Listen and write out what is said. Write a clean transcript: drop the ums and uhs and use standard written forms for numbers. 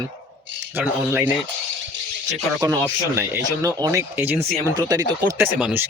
কারণ অনলাইনে চেক করার কোনো অপশন নাই। এই জন্য অনেক এজেন্সি এমন প্রতারিত করতেছে মানুষ।